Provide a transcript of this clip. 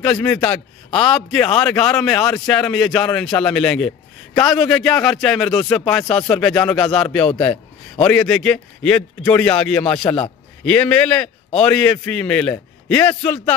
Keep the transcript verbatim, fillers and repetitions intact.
कश्मीर तक आपके हर घर में, हर शहर में ये जानवर इंशाल्लाह मिलेंगे। कार्गो के क्या खर्चा है मेरे दोस्तों? पाँच सात सौ रुपया जानवर का, हज़ार रुपया होता है। और ये देखिए, ये जोड़ी आ गई है माशाल्लाह, ये मेल है और ये फीमेल है। ये सुल्तान।